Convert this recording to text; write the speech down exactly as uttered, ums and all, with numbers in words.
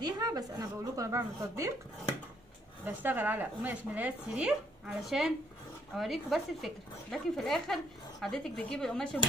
بس أنا بقول لكم أنا بعمل تطبيق، بشتغل على قماش ملايات سرير علشان اوريكم بس الفكرة، لكن في الآخر حضرتك بتجيبي القماش.